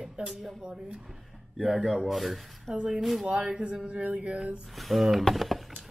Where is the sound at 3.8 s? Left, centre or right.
Right.